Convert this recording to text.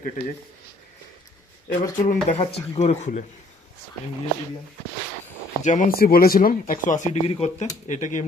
কেটে যায়। এবার চলুন দেখাচ্ছি কি করে খুলে। যেমন সে বলেছিলাম 180 ডিগ্রি করতে, এটাকে।